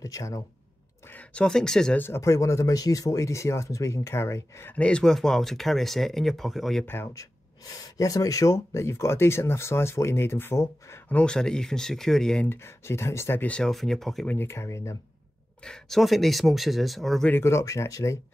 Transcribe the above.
the channel. So I think scissors are probably one of the most useful EDC items we can carry, and it is worthwhile to carry a set in your pocket or your pouch. You have to make sure that you've got a decent enough size for what you need them for, and also that you can secure the end so you don't stab yourself in your pocket when you're carrying them. So I think these small scissors are a really good option actually.